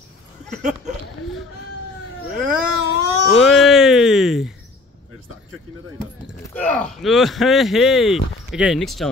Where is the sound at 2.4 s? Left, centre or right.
Right.